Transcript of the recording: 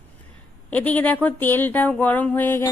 এদিকে দেখো তেলটাও গরম হয়ে গেছে।